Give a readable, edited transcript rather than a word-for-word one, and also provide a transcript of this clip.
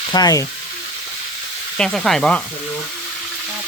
ໄຂ່ แกงใส่ไข่บ่ สรุป